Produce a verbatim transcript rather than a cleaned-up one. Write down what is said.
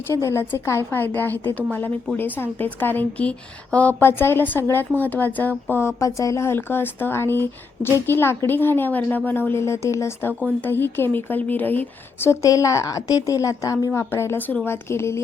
तेलाचे काय फायदे आहेत ते तुम्हाला मी पुढे सांगतेच, कारण की पचायला सगळ्यात महत्त्वाचं प पचायला हलकं असतं आणि जे की लाकडी घाण्यावरनं बनवलेलं तेल असतं, कोणतंही केमिकल विरहित. सो तेल ते तेल आता आम्ही वापरायला सुरुवात केलेली.